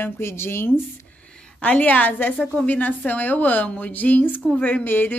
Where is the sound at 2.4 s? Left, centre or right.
Centre.